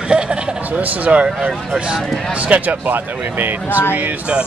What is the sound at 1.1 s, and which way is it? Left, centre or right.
Speech, right.